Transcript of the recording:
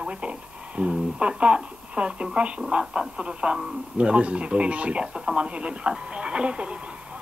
With it. But that first impression, that sort of No, this is positive feeling we bullshit. get for someone who looks like Allez, allez-y.